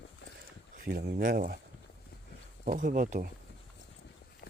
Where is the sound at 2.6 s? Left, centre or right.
Right.